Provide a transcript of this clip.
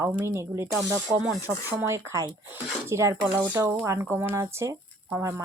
Chowmein এগুলি তো আমরা কমন সব সময় খাই। চিড়ার পোলাওটাও আনকমন আছে আমার।